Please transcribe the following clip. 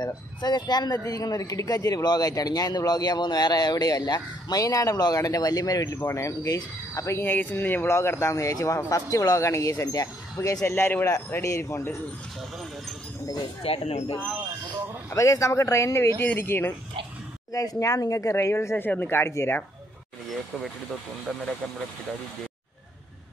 So guys, ഞാനിന്ന് എത്തിയിരിക്കുന്ന ഒരു കിടുക്കാച്ചൊരു വ്ളോഗായിട്ടാണ്. ഞാൻ ഇന്ന് വ്ളോഗ് ചെയ്യാൻ പോകുന്നത് വേറെ എവിടെയുമല്ല, മയ്യനാട് വ്ളോഗാണ്. എന്റെ വല്യമ്മയുടെ വീട്ടിൽ പോകണേ ഗൈസ്. അപ്പോൾ ഈ ഗൈസ് ഇന്ന് ഞാൻ വ്ളോഗ് എടുത്താമെന്ന് വിചാരിച്ചു. ഫസ്റ്റ് വ്ളോഗാണ് ഗൈസ് എന്റെ. അപ്പോൾ ഗൈസ് എല്ലാവരും ഇവിടെ റെഡി ആയിരിപ്പുണ്ട്. എന്റെ ഗൈസ് ചേട്ടനുണ്ട്. അപ്പോൾ ഗൈസ് നമുക്ക് ട്രെയിനിന് വെയിറ്റ് ചെയ്തിരിക്കുകയാണ്. ഗൈസ് ഞാൻ നിങ്ങൾക്ക് റെയിൽവേ സ്റ്റേഷൻ ഒന്ന് കാണിച്ചു തരാം. ഏക്ക് വെട്ടിയെടുത്ത തുണ്ടൻ നിരക്കൻ പിടാരി.